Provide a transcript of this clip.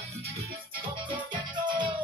Con proyecto.